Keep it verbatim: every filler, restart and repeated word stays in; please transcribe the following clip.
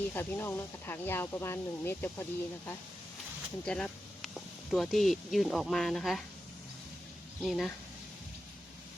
ค่ะพี่น้องเนาะกระถางยาวประมาณหนึ่งเมตรจะพอดีนะคะ มันจะรับ ตัวที่ยื่นออกมานะคะ นี่นะ